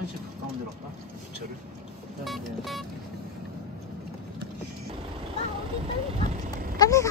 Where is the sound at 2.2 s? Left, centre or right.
Centre.